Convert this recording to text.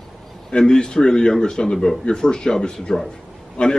And these three are the youngest on the boat. Your first job is to drive. On